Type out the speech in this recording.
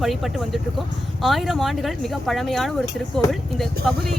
வழிபட்டு வந்துட்டு இருக்கோம். 1000 ஆண்டுகள் மிக பழமையான ஒரு திருக்கோவில். இந்த பகுதி.